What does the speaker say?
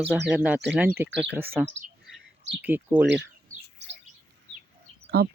Заглядати. Гляньте, яка краса, який колір. А